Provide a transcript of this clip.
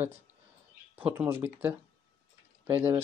Evet. Potumuz bitti. BDV.